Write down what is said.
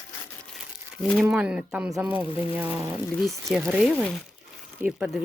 Мінімальне там замовлення 200 гривень. І подивіться.